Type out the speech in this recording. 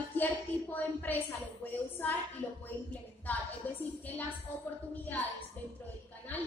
Cualquier tipo de empresa lo puede usar y lo puede implementar. Es decir, que las oportunidades dentro del canal